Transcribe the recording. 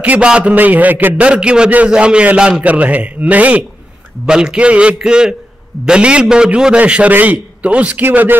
की बात नहीं है कि डर की वजह से हम ये ऐलान कर रहे हैं, नहीं, बल्कि एक दलील मौजूद है शरई, तो उसकी वजह।